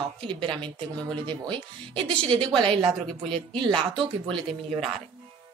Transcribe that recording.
Occhi liberamente come volete voi e decidete qual è il lato che volete migliorare.